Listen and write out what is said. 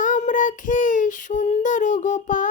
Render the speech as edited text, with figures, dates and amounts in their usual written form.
রাখে সুন্দর গোপাল।